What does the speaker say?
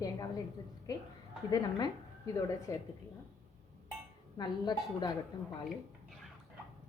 தேங்காவில் எடுத்து வச்சுருக்கேன். இதை நம்ம இதோட சேர்த்துக்கலாம். நல்லா சூடாகட்டும் பால்.